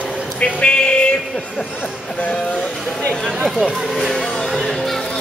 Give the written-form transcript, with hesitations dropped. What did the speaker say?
Beep, beep.